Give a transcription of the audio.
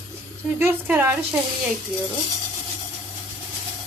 Şimdi göz kararı şehriye ekliyoruz.